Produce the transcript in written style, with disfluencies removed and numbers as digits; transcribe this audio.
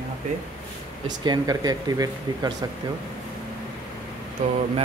यहाँ पे स्कैन करके एक्टिवेट भी कर सकते हो। तो मैं।